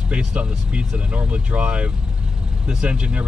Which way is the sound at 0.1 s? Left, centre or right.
Right.